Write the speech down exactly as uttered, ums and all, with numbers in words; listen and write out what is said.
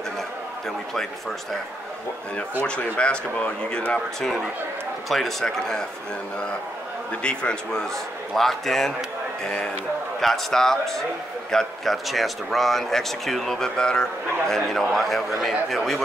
Than that, than we played in the first half. And unfortunately, in basketball, you get an opportunity to play the second half. And uh, the defense was locked in and got stops, got, got a chance to run, execute a little bit better. And, you know, I, I mean, you know, we